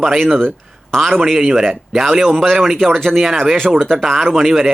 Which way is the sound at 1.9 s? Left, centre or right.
Centre.